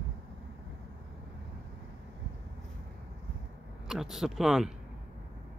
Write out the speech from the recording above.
That's the plan.